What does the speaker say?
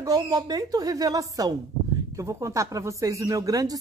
Chegou o momento revelação, que eu vou contar para vocês o meu grande